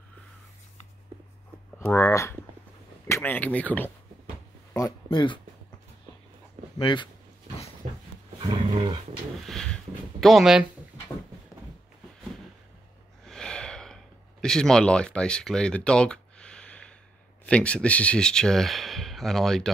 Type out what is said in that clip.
Come here, give me a cuddle. Right, move. Move. Go on then. This is my life, basically. The dog thinks that this is his chair and I don't.